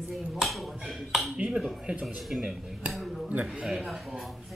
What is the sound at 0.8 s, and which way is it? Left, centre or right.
Ping, centre.